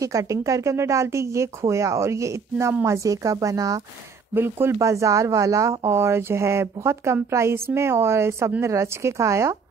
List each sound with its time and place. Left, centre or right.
0.0 s speech: right
4.4 s speech: right
4.7 s speech: right